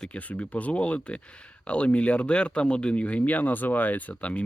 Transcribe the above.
Таке собі дозволити. Але мільярдер там один, його ім'я називається, там.